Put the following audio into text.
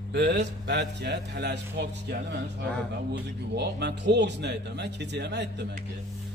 Biz badga talashib tortishgani, mana Shoirova o'zi guvoh. Man to'g'risini aytaman, kecha ham aytdim, aka.